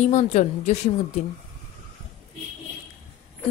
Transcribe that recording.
নিমন্ত্রণ, জসীমউদ্দীন।